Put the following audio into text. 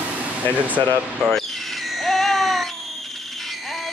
Engine setup. All right.